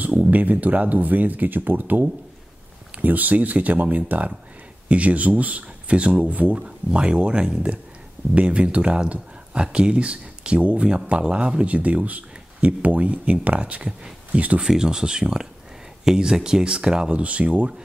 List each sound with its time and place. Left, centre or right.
0.0 s speech: right
14.6 s speech: centre